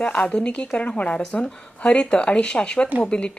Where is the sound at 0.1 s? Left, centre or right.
Left.